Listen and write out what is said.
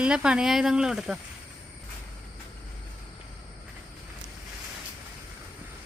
എല്ലാ പണിയായുധങ്ങളും എടുത്തോ.